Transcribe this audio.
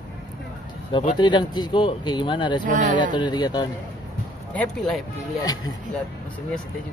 Mbak Putri dan Ciko kayak gimana responnya lihat udah 3 tahun? Happy lah, happy lihat maksudnya kita juga.